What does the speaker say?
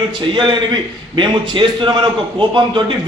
చెయ్యలేనివి మేము చేస్తున్నామని ఒక కోపంతో.